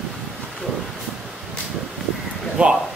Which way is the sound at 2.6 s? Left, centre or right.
Right.